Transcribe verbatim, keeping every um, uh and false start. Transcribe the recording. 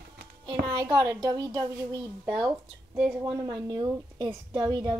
And I got a W W E belt. This is one of my new is W W E.